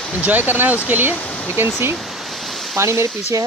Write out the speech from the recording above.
Enjoy करना है उसके लिए। You can see पानी मेरे पीछे है।